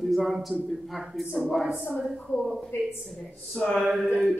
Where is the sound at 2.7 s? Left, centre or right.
Left.